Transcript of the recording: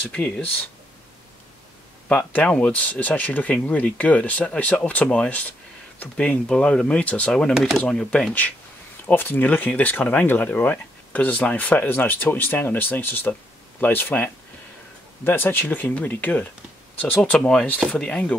Disappears, but downwards it's actually looking really good. It's optimized for being below the meter, so when the meter's on your bench, often you're looking at this kind of angle at it, right? Because it's laying flat, there's no tilting stand on this thing, it's just a lays flat. That's actually looking really good. So it's optimized for the angle.